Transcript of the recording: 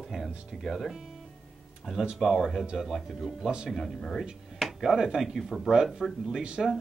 Hands together. And let's bow our heads. I'd like to do a blessing on your marriage. God, I thank you for Bradford and Lisa.